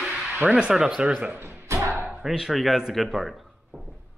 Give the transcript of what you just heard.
We're gonna start upstairs though. Yeah. We're gonna show you guys the good part.